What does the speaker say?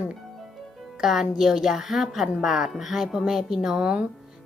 การเยียวยา 5,000 บาทมาให้พ่อแม่พี่น้อง